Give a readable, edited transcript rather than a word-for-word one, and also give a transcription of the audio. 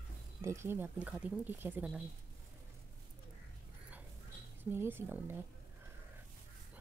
देखिए मैं आपको दिखाती हूँ कि कैसे करना है। इसमें ये सीधा बुनना है।